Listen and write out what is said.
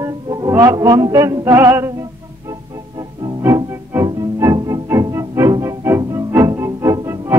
Va a contentar.